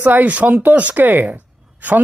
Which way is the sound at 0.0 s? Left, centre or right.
Right.